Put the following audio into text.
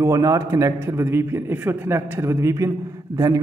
You are not connected with VPN. If you're connected with VPN, then